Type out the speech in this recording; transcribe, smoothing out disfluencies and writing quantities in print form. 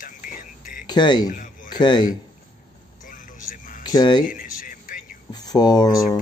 K, K, K for.